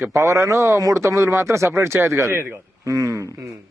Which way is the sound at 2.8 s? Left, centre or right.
Right.